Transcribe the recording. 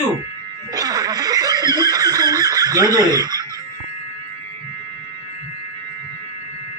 জোরে জোরে।